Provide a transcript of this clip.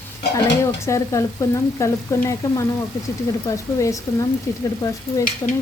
అలాగే ఒకసారి కలుపుకుందాం. కలుపుకున్నాక మనం ఒక చిటికెడు పసుపు వేసుకుందాం. చిటికెడు పసుపు వేసుకొని.